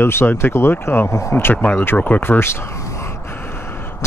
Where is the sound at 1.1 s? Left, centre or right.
Left.